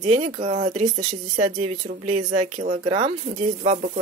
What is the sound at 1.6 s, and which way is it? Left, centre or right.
Speech, right.